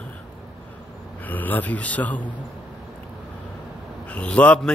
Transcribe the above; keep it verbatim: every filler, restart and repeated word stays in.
Love you so. Love me.